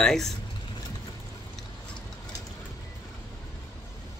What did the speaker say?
Nice.